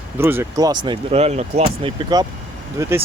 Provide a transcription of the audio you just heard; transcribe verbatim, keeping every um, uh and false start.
Друзі, класний, реально класний пікап.